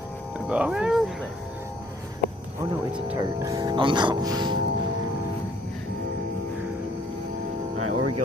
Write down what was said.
Oh no, it's a turd. Oh no. Alright, where we go?